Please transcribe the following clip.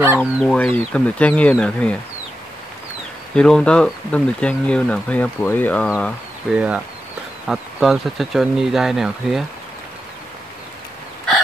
មួយទំតែចេះងាវអ្នកគ្នានិយាយរួមទៅទំតែចេះងាវអ្នកគ្នាព្រោះអីវាអត់តន់សិតចនេះដែរអ្នកគ្នា។